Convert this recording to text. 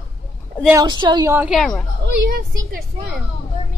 Then I'll show you on camera. Oh, you have sink or swim.